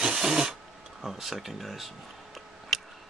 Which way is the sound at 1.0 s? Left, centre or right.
Centre.